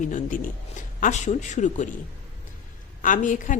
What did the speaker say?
নন্দিনী। আসুন শুরু করি। আমি এখানে।